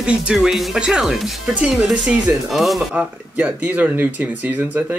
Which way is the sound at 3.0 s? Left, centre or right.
Centre.